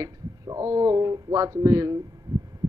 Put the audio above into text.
So all watchmen.